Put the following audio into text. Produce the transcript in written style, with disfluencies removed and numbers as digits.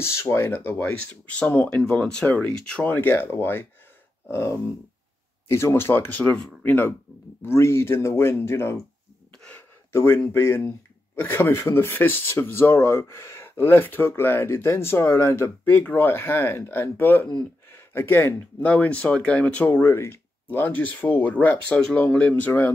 Swaying at the waist, somewhat involuntarily. He's trying to get out of the way. He's almost like a sort of, you know, reed in the wind, you know, the wind being coming from the fists of Zorro. Left hook landed. Then Zorro landed a big right hand, and Burton, again, no inside game at all, really. Lunges forward, wraps those long limbs around.